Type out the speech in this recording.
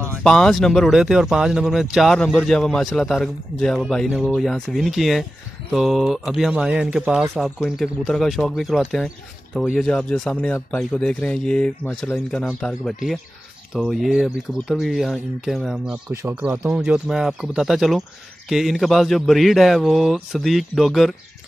5 number उड़े थे और 5 नंबर में 4 नंबर जो है वो माशाल्लाह तारिक जो है वो भाई ने वो यहाँ से विन किए हैं। तो अभी हम आए हैं इनके पास, आपको इनके कबूतर का शौक़ भी करवाते हैं। तो ये जो आप जो सामने आप भाई को देख रहे हैं, ये माशाल्लाह इनका नाम तारिक भट्टी है। तो ये अभी कबूतर भी यहाँ इनके मैं आपको शौक़ करवाता हूँ। जो तो मैं आपको बताता चलूँ कि इनके पास जो ब्रीड है वो सदीक डोगर।